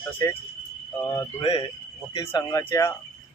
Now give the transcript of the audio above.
तसेच धुळे वकील संघाच्या.